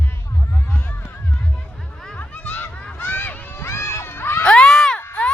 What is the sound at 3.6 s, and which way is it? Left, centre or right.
Crowd, left.